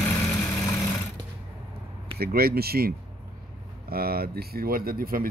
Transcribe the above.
It's a great machine. This is what the difference.